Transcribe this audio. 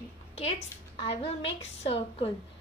Kids, I will make circle.